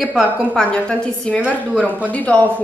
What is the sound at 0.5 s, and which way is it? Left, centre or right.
A woman's voice, centre.